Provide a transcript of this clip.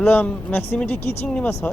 ম্যাক্সিমিটি কি চিংড়ি মাছ হয়?